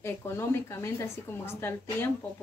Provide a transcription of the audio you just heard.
Económicamente, así como está el tiempo.